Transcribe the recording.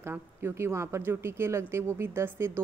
का, क्योंकि वहाँ पर जो टीके लगते वो भी 10 से 2।